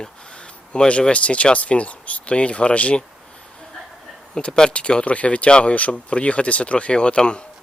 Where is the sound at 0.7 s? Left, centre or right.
Left.